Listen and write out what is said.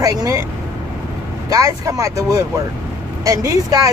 Pregnant, guys come out the woodwork. And these guys